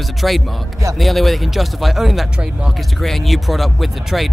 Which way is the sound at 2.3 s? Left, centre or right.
Centre.